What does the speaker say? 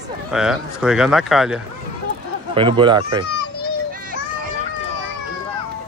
É, escorregando na calha. Foi no buraco aí.